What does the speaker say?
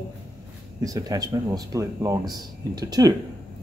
This attachment will split logs into two.